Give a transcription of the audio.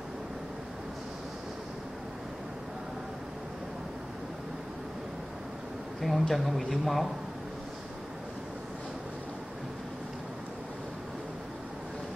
Cái ngón chân không bị thiếu máu.